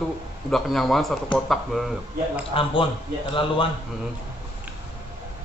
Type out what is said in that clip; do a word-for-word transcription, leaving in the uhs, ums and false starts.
Udah kenyang banget satu kotak bener. Ampun, terlaluan. Hmm.